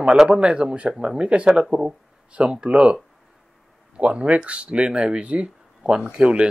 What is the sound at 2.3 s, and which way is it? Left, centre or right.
Speech, right.